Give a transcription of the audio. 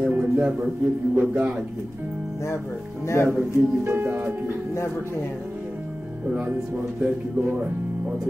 Will never give you what God gives you. Never, never give you what God gives you. Never can. But I just want to thank you, Lord, on